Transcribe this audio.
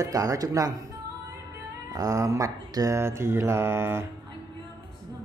Tất cả các chức năng. Mặt thì là.